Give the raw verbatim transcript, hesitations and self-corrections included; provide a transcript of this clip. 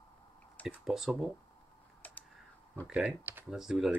if possible. Okay, let's do that.